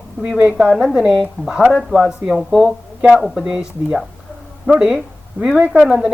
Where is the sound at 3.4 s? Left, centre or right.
Centre.